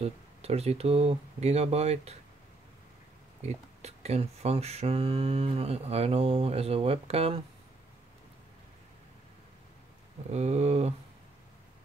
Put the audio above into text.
32 gigabyte. It can function, I know, as a webcam.